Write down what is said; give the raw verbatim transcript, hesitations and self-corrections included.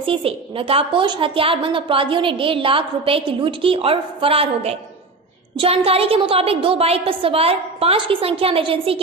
से नकाबपोश हथियारबंद अपराधियों ने डेढ़ लाख रुपए की लूट की और फरार हो गए। जानकारी के मुताबिक दो बाइक पर सवार पांच की संख्या में एजेंसी के।